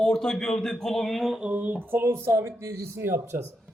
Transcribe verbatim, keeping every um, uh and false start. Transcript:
Orta gövde kolonunu, e, kolon sabitleyicisini yapacağız.